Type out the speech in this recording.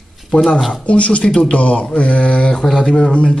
Pues nada, un sustituto relativamente